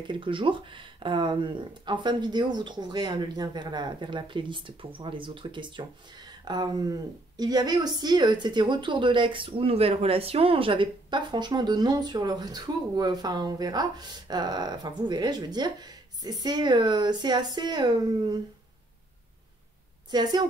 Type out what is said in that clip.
Quelques jours. En fin de vidéo, vous trouverez, hein, le lien vers la playlist pour voir les autres questions. Il y avait aussi, c'était retour de l'ex ou nouvelle relation. J'avais pas franchement de nom sur le retour, ou enfin on verra, enfin vous verrez, je veux dire. C'est assez